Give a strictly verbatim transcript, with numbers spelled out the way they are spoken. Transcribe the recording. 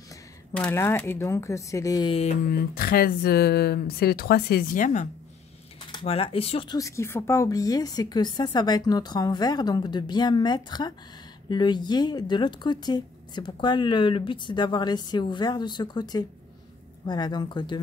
Voilà, et donc c'est les treize, c'est les trois seizièmes. Voilà, et surtout ce qu'il ne faut pas oublier, c'est que ça, ça va être notre envers, donc de bien mettre l'œillet de l'autre côté. C'est pourquoi le, le but, c'est d'avoir laissé ouvert de ce côté. Voilà, donc de